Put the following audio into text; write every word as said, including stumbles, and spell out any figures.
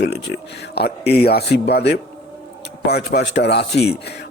চলেছে। আর এই আশীর্বাদে পাঁচ পাঁচটা রাশি।